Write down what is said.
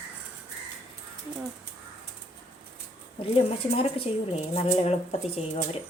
വലിയ അമ്മച്ചിമാരൊക്കെ ചെയ്യൂലേ, നല്ല എളുപ്പത്തിൽ ചെയ്യും അവർ.